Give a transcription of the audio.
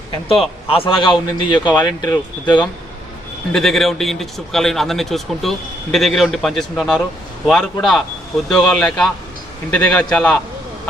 ఎంతో ఆసరాగా ఉండింది ఈ యొక్క వాలంటీర్ ఉద్యోగం. ఇంటి దగ్గరే ఉండి ఇంటి చుట్టుపక్కల అందరినీ చూసుకుంటూ ఇంటి దగ్గరే ఉండి పనిచేసుకుంటున్నారు. వారు కూడా ఉద్యోగాలు లేక ఇంటి దగ్గర చాలా.